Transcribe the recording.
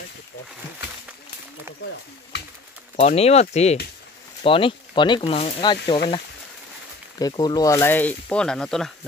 Bỏ ní mà gì? Bỏ ní cũng mà ngay chỗ bên này. Cái cô lùa lại bỏ là nó tốt nè.